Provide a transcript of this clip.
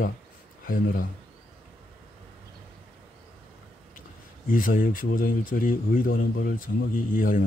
하였노라. 이사야 65장 1절이 의도하는 바를 정확히 이해하려면.